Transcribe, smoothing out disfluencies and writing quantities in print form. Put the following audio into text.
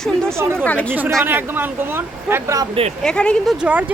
সুন্দর সুন্দর কালেকশন। মিশরি মানে একদম আনকমন, একদম আপডেট। এখানে কিন্তু জর্জ।